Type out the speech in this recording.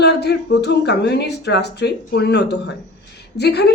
গোলার্ধের প্রথম কমিউনিস্ট রাষ্ট্রে পরিণত হয়, যেখানে।